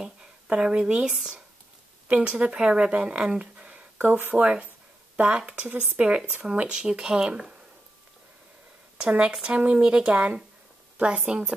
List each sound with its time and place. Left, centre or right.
0.5 s speech: right
4.1 s speech: right
5.5 s speech: right
8.9 s speech: right
9.5 s speech: right
9.8 s a woman's voice: centre